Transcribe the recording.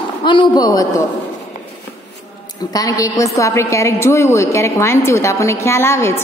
અનુભવ હતો. કારણ કે એક વસ્તુ આપણે ક્યારેક જોયું હોય, ક્યારેક વાંચ્યું હોય તો આપણને ખ્યાલ આવે છે.